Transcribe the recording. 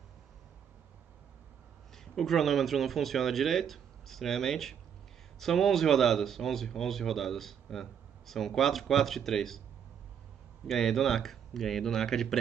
O cronômetro não funciona direito, estranhamente. São 11 rodadas, 11 rodadas. É. São 4, 4 de 3. Ganhei do Naka. Ganhei do Naka de pré.